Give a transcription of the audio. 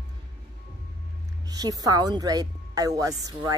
She found right I was right.